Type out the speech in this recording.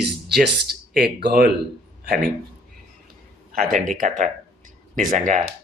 Just a girl అని. అదండి కథ. నిజంగా.